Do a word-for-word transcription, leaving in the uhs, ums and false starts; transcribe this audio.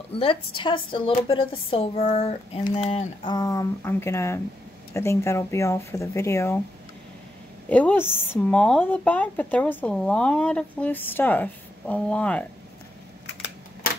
Let's test a little bit of the silver, and then um, I'm gonna, I think that'll be all for the video. It was small, the bag, but there was a lot of loose stuff. A lot.